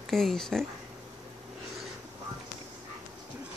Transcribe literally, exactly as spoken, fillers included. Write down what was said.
Que hice.